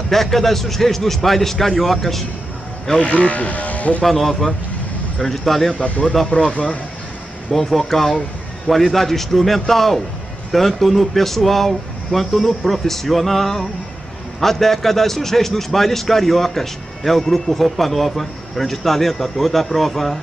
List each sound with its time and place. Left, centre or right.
0.1 s speech: centre
3.0 s speech: left
4.0 s speech: centre
5.8 s speech: left
7.5 s speech: centre